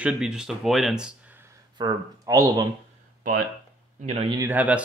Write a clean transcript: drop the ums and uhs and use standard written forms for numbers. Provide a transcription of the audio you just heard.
Should be just avoidance for all of them, but you know, you need to have